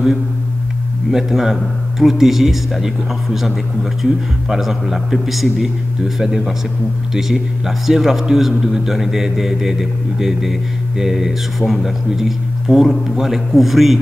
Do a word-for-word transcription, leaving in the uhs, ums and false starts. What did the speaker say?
Maintenant protéger, c'est-à-dire qu'en faisant des couvertures, par exemple la P P C B devait faire des vaccins pour protéger la fièvre aphteuse, vous devez donner des, des, des, des, des, des, des sous forme d'antibiotiques pour pouvoir les couvrir.